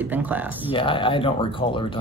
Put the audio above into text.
In class. Yeah, I don't recall her.